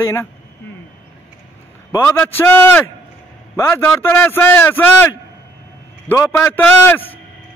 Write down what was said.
है ना, बहुत अच्छे, बस दौड़ते रहे ऐसे ऐसे। 2:35।